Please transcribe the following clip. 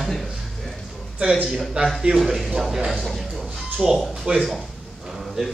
这个集合来第五个你们讲错，为什么？